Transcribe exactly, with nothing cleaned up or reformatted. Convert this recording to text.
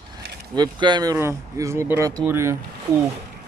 Веб-камеру из лаборатории У.